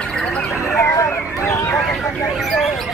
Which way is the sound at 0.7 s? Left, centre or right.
Left.